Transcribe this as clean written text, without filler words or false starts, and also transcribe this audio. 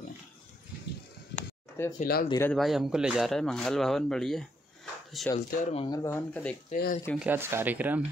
तो फिलहाल धीरज भाई हमको ले जा रहे हैं मंगल भवन, बढ़िया। तो चलते हैं और मंगल भवन का देखते हैं, क्योंकि आज कार्यक्रम है।